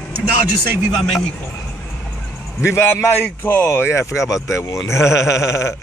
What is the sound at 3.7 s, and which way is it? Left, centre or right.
Speech, left.